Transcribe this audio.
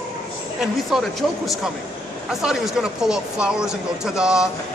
And we thought a joke was coming. I thought he was going to pull out flowers and go, ta-da.